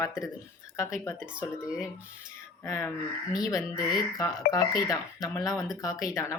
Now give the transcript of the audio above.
பார்த்துருது. காக்கை பார்த்துட்டு சொல்லுது, நீ வந்து காக்கை தான், நம்மளாம் வந்து காக்கை தான்.